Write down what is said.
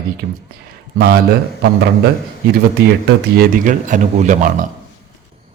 4, 12, 28 തീയതികൾ അനുകൂലമാണ്.